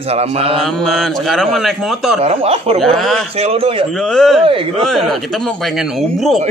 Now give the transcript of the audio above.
Salaman. Salaman. Sekarang mah naik motor. Sekarang mah boro-boro selo dong ya. Iya, Oi, gitu. Lah, kita mau pengen ubruk.